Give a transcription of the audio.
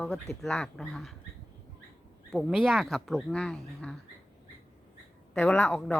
ก็ติดรากนะคะ ปลูกไม่ยากค่ะ ปลูกง่ายนะคะ แต่เวลาออกดอก